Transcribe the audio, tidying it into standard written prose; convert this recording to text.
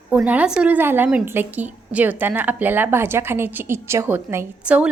उन्हाळा सुरू झाला म्हटलं की जेवताना आपल्याला भाज्या खाण्याची इच्छा होत नाही, चव.